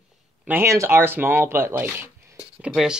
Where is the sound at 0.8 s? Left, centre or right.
Right.